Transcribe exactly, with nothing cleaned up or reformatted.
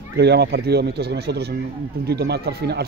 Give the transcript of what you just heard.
Creo que lleva más partido amistoso que nosotros, un puntito más al final, al